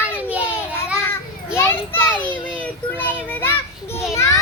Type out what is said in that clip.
ஏழதான், எழுத்தறிவு துளைவுதான் இங்கே.